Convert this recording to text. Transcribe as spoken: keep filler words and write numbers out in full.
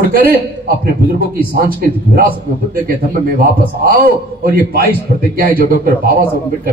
छोड़कर अपने बुजुर्गों की सांस्कृतिक विरासत में, बुद्ध के धम्म में वापस आओ। और ये बाईस प्रतिज्ञाएं जो डॉक्टर बाबा साहब अम्बेडकर।